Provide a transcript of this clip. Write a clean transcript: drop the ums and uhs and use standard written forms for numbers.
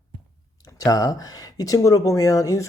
자, 이 친구를 보면 인수